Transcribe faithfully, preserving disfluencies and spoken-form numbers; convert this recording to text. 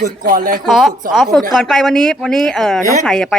ฝึกก่อนเลย อ๋อ ฝึกสง อ๋อฝึกก่อนไปวันนี้วันนี้เออน้องไผ่ไป